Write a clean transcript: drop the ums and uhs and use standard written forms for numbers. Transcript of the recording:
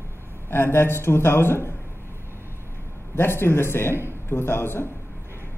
And that's 2000. That's still the same, 2000.